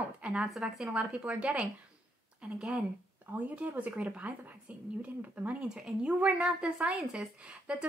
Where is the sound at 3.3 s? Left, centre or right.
Right.